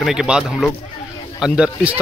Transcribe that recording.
करने के बाद हम लोग अंदर इस।